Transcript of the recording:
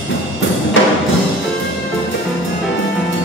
(no speech)